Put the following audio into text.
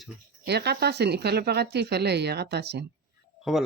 এই কাটাচিন ইফালৰ পৰা কাটি ইফালে কাটাচিন। হ'ব।